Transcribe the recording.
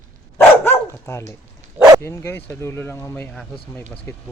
Katali. Yun guys, sa dulo lang ang may aso sa may basketball.